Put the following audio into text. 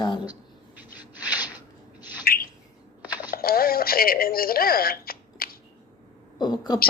చాలు. ఏందిరా? ఒక.